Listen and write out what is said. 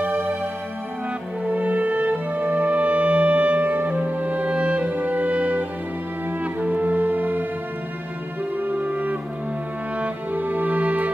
(no speech)